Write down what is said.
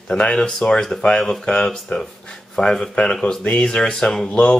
The Nine of Swords, the Five of Cups, the Five of Pentacles, these are some low